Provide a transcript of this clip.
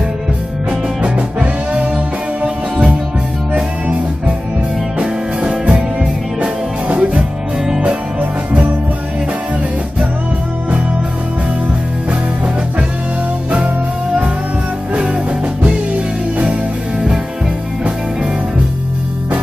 Tell me what the